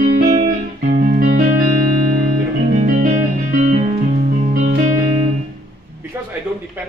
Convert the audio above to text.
You know, because I don't depend.